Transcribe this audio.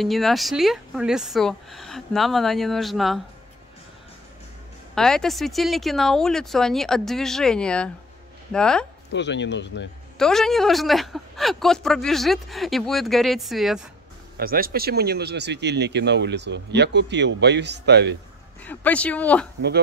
Не нашли в лесу, нам она не нужна. А это светильники на улицу, они от движения, да? Тоже не нужны. Тоже не нужны? Кот пробежит и будет гореть свет. А знаешь, почему не нужны светильники на улицу? Я купил, боюсь ставить. Почему? Ну,